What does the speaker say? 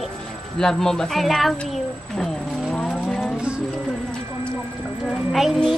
Love mo ba si I love you. Aww. I miss